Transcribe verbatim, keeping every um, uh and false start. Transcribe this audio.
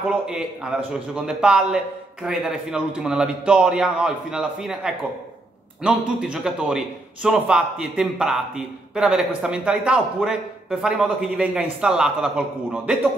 E andare sulle seconde palle, credere fino all'ultimo nella vittoria, no? Il fino alla fine. Ecco, non tutti i giocatori sono fatti e temprati per avere questa mentalità oppure per fare in modo che gli venga installata da qualcuno. Detto